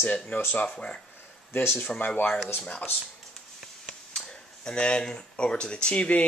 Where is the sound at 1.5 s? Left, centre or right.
Left.